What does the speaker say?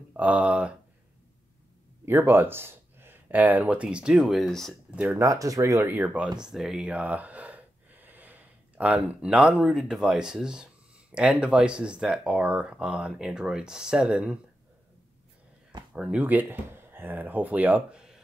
Earbuds. And what these do is they're not just regular earbuds. They on non-rooted devices and devices that are on Android 7 or Nougat and hopefully up.